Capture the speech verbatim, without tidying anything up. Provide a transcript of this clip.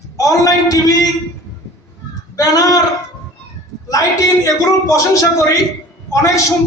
Online TV, banner, lighting এগুলোর প্রশংসা করি, অনেক সুন্দর।